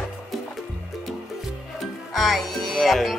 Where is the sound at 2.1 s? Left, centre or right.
Centre.